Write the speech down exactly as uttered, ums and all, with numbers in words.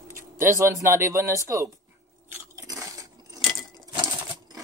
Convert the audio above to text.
This one's not even a scoop.